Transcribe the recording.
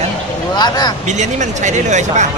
บิเลียนนี่มันใช้ได้เลยใช่ป่ะ?